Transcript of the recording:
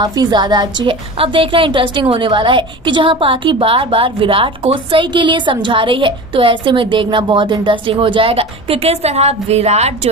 काफी ज्यादा अच्छी है। अब देखना इंटरेस्टिंग होने वाला है कि जहां पाखी बार बार विराट को सही के लिए समझा रही है, तो ऐसे में देखना बहुत इंटरेस्टिंग हो जाएगा कि किस तरह विराट जो